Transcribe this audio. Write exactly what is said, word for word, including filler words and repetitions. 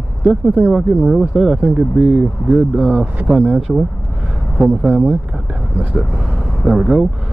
Definitely thinking about getting real estate. I think it'd be good uh, financially for my family. God damn it, missed it. There we go.